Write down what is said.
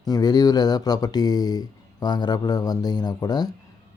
நீங்கள் வெளியூரில் ஏதாவது ப்ராப்பர்ட்டி வாங்குறாப்புல வந்தீங்கன்னா கூட.